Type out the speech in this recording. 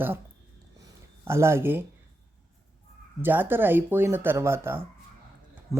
అలాగే జాతర అయిపోయిన తర్వాత.